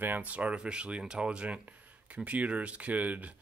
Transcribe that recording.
Advanced artificially intelligent computers could